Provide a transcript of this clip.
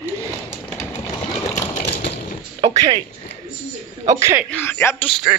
Okay. Okay, you have to stay.